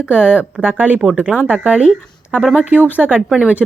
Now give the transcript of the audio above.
தக்காளி போட்டுக்கலாம். தக்காளி அப்புறமா க்யூப்ஸாக கட் பண்ணி வச்சு.